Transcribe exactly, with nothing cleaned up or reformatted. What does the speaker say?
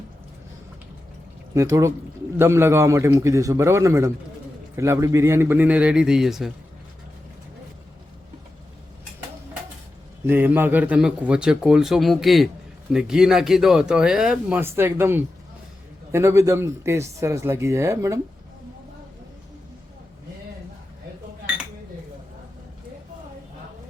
ને થોડોક દમ લગાવવા માટે મૂકી દઈશું, બરાબર ને મેડમ? એટલે આપણી બિરયાની બનીને રેડી થઈ જશે. ને એમાં અગર તમે વચ્ચે કોલસો મૂકી ને ઘી નાખી દો તો એ મસ્ત એકદમ એનો બી દમ ટેસ્ટ સરસ લાગી જાય, હે મેડમ?